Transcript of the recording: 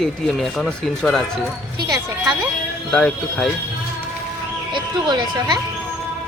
এটিএমে এখনো স্ক্রিনশট আছে। ঠিক আছে, খাবে? দাও একটু খাই। একটু বলেছো, হ্যাঁ।